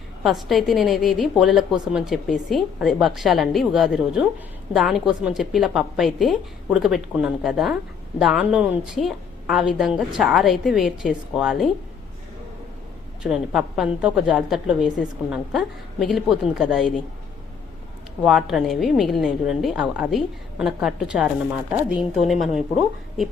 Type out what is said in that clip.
First అయితే నేనైతే ఇది పోలేల కోసం అని చెప్పేసి, అదే భక్షాలండి ఉగాది రోజు, దానికోసం అని చెప్పి ఇలా పప్పు అయితే ఉడకబెట్టుకున్నాను కదా, దానిలో నుంచి ఆ విధంగా చారు అయితే వేరు చేసుకోవాలి. చూడండి, పప్పు అంతా ఒక జాలితట్లో వేసేసుకున్నాక మిగిలిపోతుంది కదా, ఇది వాటర్ అనేవి మిగిలినవి చూడండి, అది మన కట్టు చారు అన్నమాట. దీంతోనే మనం ఇప్పుడు ఈ